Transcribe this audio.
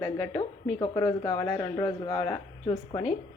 తగ్గట్టు మీకు ఒక రోజు కావాలా, 2 రోజులు కావాలా చూసుకొని.